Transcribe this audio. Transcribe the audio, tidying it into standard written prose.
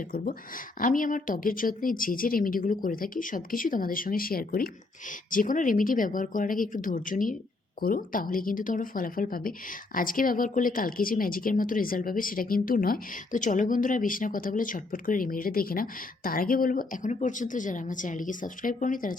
করব। আমি আমার ত্বকের যত্নে যে যে রেমেডিগুলো করে থাকি সব কিছু তোমাদের সঙ্গে শেয়ার করি। যে কোনো রেমেডি ব্যবহার করার আগে একটু ধৈর্য নিয়ে করো, তাহলে কিন্তু তোমরা ফলাফল পাবে। আজকে ব্যবহার করলে কালকে যে ম্যাজিকের মতো রেজাল্ট পাবে সেটা কিন্তু নয়। তো চলো বন্ধুরা, বেশি না কথা বলে ঝটপট করে রেমেডিটা দেখে নাও। তার আগে বলবো, এখনও পর্যন্ত যারা আমার চ্যানেলটিকে সাবস্ক্রাইব করনি তারা